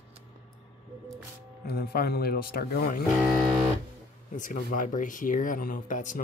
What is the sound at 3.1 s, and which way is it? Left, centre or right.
Speech, centre.